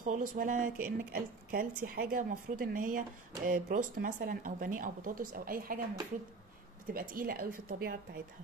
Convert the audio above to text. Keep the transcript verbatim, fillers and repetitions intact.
خالص، ولا كأنك كلتي حاجة المفروض ان هي بروست مثلا أو بانيه أو بطاطس أو اي حاجة المفروض بتبقى تقيلة قوي في الطبيعة بتاعتها.